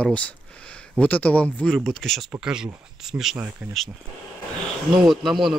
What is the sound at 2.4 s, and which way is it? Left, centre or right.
Speech, centre.